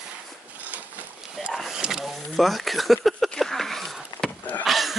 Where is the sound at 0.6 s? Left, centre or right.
Right.